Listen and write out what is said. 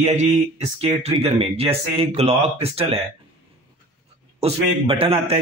है जी इसके ट्रिगर में, जैसे ग्लॉक पिस्टल है उसमें एक बटन आता है।